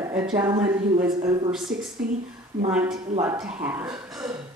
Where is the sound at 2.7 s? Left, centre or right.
Centre.